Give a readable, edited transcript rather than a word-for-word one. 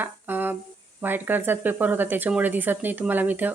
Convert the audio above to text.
White कलरचा paper होता त्याच्यामुळे दिसत नाही तुम्हाला. मी इथं.